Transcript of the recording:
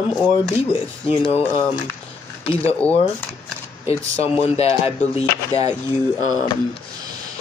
Or be with, you know, either or. It's someone that I believe that you